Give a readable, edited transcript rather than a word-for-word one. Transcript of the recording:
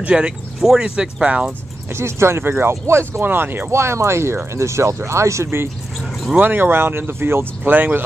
Energetic, 46 pounds, and she's trying to figure out what's going on here. Why am I here in this shelter? I should be running around in the fields playing with